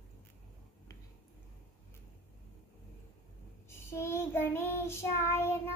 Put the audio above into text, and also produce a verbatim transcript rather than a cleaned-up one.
Shri गणेशाय.